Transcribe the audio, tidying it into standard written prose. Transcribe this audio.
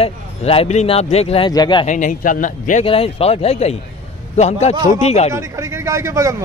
रायबरेली में आप देख रहे हैं जगह है नहीं चलना, देख रहे हैं सड़क है कहीं, तो हमका छोटी गाड़ी खड़ी करी गाय के बगल में।